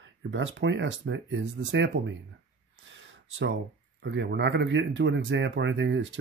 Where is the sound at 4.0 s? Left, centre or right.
Right.